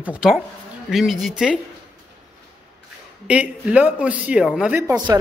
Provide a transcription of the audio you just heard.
Pourtant, l'humidité est là aussi. Alors, on avait pensé à